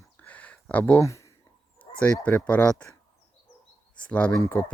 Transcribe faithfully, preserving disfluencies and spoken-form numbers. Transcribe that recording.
Або цей препарат слабенько.